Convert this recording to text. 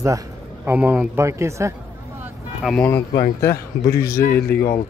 Omonat bank esa, Omonat bankda 156.